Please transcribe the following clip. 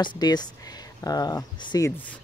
These seeds.